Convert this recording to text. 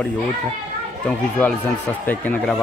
E outra. Estão visualizando essas pequenas gravações.